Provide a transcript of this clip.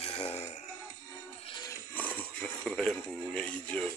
Kura-kura yang punggungnya hijau.